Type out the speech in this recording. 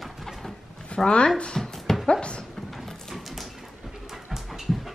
Front. Whoops.